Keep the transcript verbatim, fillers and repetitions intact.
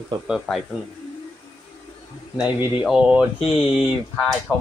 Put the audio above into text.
เปิดไฟแป๊บนึง ในวิดีโอที่พาชม